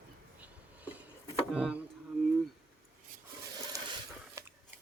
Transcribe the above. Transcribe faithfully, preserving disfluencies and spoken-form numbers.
ตามทำ